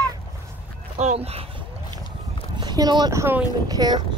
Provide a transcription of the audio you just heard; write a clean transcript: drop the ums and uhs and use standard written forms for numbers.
You know what? I don't even care.